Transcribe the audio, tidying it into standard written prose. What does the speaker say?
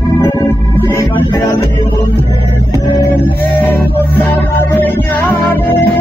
Díganle adiós desde lejos a la dueña.